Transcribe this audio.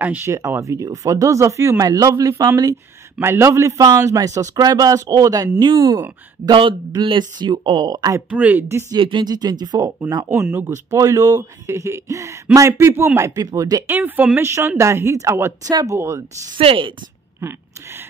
And share our video. For those of you, my lovely family, my lovely fans, my subscribers, all that new, God bless you all. I pray this year 2024, una own no go spoil oh. My people, my people, the information that hit our table said,